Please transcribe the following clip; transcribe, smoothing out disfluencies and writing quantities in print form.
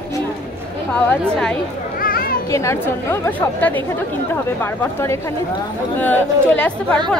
পাওয়া যায় কেনার জন্য, এবার সবটা দেখে তো কিনতে হবে, বারবার তো আর এখানে চলে আসতে পারবো।